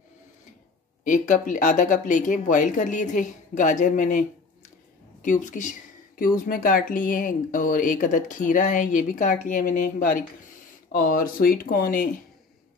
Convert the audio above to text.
एक कप आधा कप लेके बॉईल कर लिए थे। गाजर मैंने क्यूब्स में काट लिए हैं और एक अदद खीरा है, ये भी काट लिया मैंने बारीक, और स्वीट कॉर्न है।